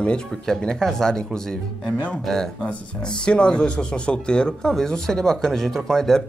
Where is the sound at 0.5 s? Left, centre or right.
Centre.